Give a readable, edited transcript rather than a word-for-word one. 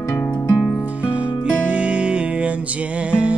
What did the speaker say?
愚人节。